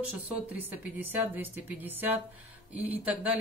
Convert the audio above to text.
600, 350, 250 и так далее.